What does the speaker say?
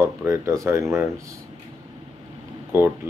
Corporate assignments, Kotli.